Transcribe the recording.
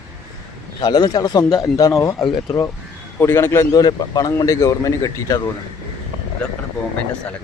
സ്ഥലം എന്ന് വെച്ചാൽ അവിടെ സ്വന്തം എന്താണോ അത് എത്ര കോടിക്കണക്കിലോ എന്തോ പണം കൊണ്ട് ഗവൺമെൻറ് കെട്ടിയിട്ടാണ് തോന്നുന്നത്. ഇതൊക്കെയാണ് ബോംബെന്റെ സ്ഥലങ്ങൾ.